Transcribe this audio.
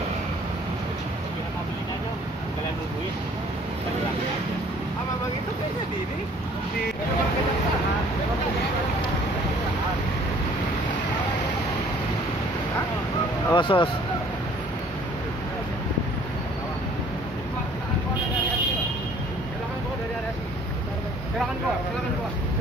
Kita mobil ini aja, kalian nungguin. Kita jelasin aja. Apa bang itu kayaknya di ini di kejaksaan. Awas, awas. Silakan keluar dari area sini. Silakan keluar, silakan keluar.